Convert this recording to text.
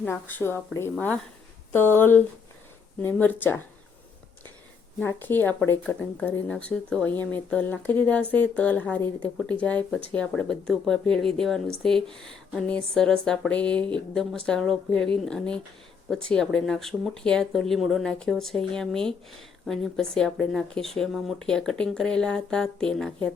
નાખશું આપણે એમાં તલ ને મરચાં નાખી આપણે કટિંગ કરી નાખશું. તો અહીંયા મેં તલ નાખી દીધા છે. તલ સારી રીતે ફૂટી જાય પછી આપણે બધું ભેળવી દેવાનું છે અને સરસ આપણે એકદમ મસાલો ભેળવીને અને પછી આપણે નાખશું મુઠિયા. તો લીમડો નાખ્યો છે અહીંયા મેં અને પછી આપણે નાખીશું એમાં મુઠિયા કટિંગ કરેલા હતા તે નાખ્યા.